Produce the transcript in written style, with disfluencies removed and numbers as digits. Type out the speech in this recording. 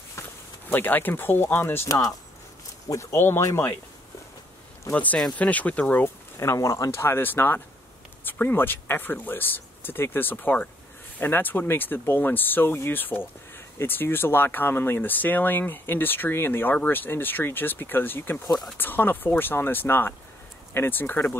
Like, I can pull on this knot with all my might. And let's say I'm finished with the rope and I want to untie this knot. It's pretty much effortless to take this apart. And that's what makes the bowline so useful. It's used a lot commonly in the sailing industry and the arborist industry just because you can put a ton of force on this knot and it's incredibly